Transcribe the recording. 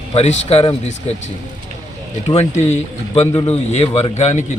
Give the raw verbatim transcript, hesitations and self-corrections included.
పరిష్కారం తీసుకొచ్చి ఎటువంటి ఇబ్బందులు ఏ వర్గానికి.